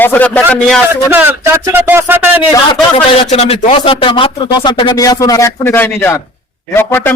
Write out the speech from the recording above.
10,000 টাকা নিয়ে আসুন। 4 চাকা 10,000 টাকা নিয়ে যান। 4 টাকা পেয়ে যাচ্ছেন আপনি 10,000 টাকা, মাত্র 10,000 টাকা নিয়ে আসুন আর এক্ষুনি গাড়ি নিয়ে যান। এই অফারটা।